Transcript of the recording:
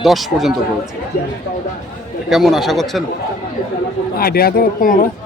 10 পর্যন্ত করেছে। কেমন আশা করছেন? আইডিয়া তো 15।